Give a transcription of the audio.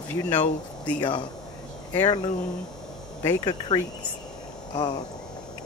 You know the heirloom Baker Creek's.